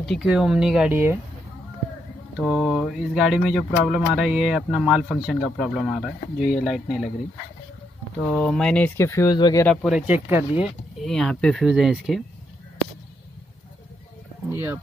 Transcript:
की ओमनी गाड़ी है। तो इस गाड़ी में जो प्रॉब्लम आ रहा है ये अपना माल फंक्शन का प्रॉब्लम आ रहा है, जो ये लाइट नहीं लग रही। तो मैंने इसके फ्यूज़ वगैरह पूरे चेक कर दिए। यहाँ पे फ्यूज़ है इसके, ये।